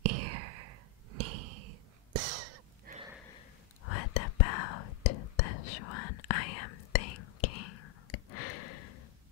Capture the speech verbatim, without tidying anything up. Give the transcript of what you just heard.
Ear needs. What about this one? I am thinking.